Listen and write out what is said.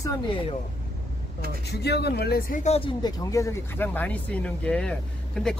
선이에요. 규격은 원래 세 가지인데 경계석이 가장 많이 쓰이는 게, 근데.